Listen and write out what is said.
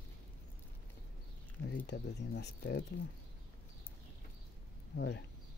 Ajeitadazinha nas pétalas. Olha.